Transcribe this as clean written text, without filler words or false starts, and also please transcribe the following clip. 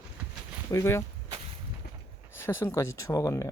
어이구야. 새순까지 쳐먹었네요.